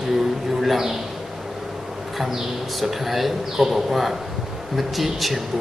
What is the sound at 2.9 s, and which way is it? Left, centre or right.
Speech, centre.